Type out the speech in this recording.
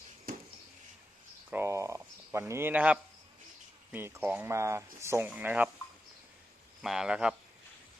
ก็วันนี้นะครับ มีของมาส่งนะครับ มาแล้วครับ